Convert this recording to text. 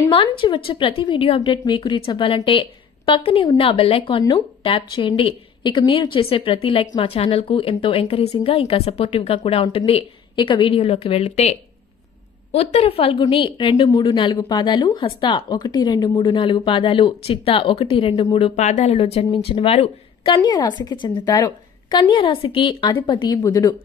మా నుంచి వచ్చే ప్రతి వీడియో అప్డేట్ మీకు రీచ్ అవ్వాలంటే పక్కనే ఉన్న బెల్ ఐకాన్ ను ట్యాప్ చేయండి. ఇక మీరు చేసే ప్రతి లైక్ మా ఛానల్ కు ఎంతో ఎంకరేజింగ్ గా ఇంకా సపోర్టివ్ గా కూడా ఉంటుంది. ఇక వీడియోలోకి వెళితే ఉత్తర ఫల్గుని 2, 3, 4 పాదాలు, హస్త 1, 2, 3, 4 పాదాలు, చిత్త 1, 2, 3 పాదాలలో జన్మించిన వారు కన్యా రాశికి చెందుతారు. కన్యా రాశికి అధిపతి బుధుడు.